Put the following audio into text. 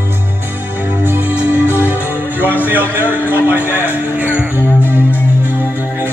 You want to stay out there or come up by Dad? Yeah.